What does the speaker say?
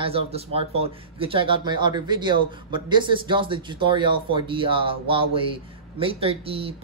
Of the smartphone, you can check out my other video, but this is just the tutorial for the Huawei Mate 30.